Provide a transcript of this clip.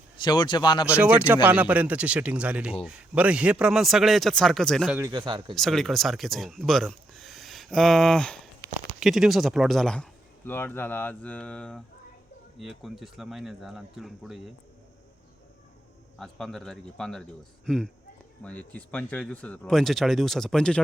शेवटच्या पानापर्यंत शेवटच्या setting झालेली. पानापर्यंतची सेटिंग झालेली. हो. बरं, हे प्रमाण सगळ्या याच्यात सारखंच आहे ना? सगळीकडे सारखं. सगळीकडे सारखेच आहे. बरं, किती दिवसाचा प्लॉट झाला हा? प्लॉट झाला आज 29ला महिन्यात झाला आणि तिकडून पुढे हे आज 15 तारीख आहे, 15 दिवस. म्हणजे 30-45 दिवसाचा प्लॉट. 45 दिवसाचा, 45.